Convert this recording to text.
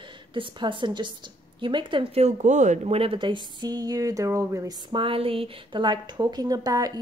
This person just, you make them feel good. Whenever they see you, they're all really smiley. They like talking about